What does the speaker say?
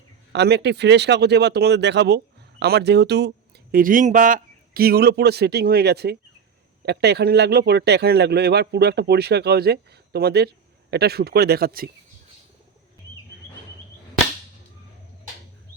আমি একটি ফ্রেশ কাগজে এবার তোমাদের দেখাবো। আমার যেহেতু রিং বা কিগুলো পুরো সেটিং হয়ে গেছে, একটা এখানে লাগলো, পরেরটা এখানে লাগলো। এবার পুরো একটা পরিষ্কার কাগজে তোমাদের এটা শ্যুট করে দেখাচ্ছি।